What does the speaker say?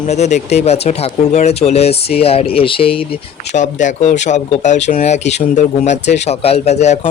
তোমরা তো দেখতেই পাচ্ছ ঠাকুর ঘরে চলে এসেছি, আর এসেই সব দেখো সব গোপাল সোনারা কি সুন্দর ঘুমাচ্ছে। সকাল বাজে এখন।